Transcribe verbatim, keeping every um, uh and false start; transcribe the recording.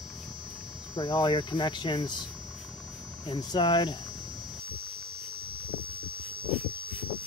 Spray all your connections inside.